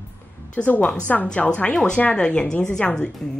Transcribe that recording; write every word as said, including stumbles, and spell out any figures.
就是往上交叉，因为我现在的眼睛是这样子鱼。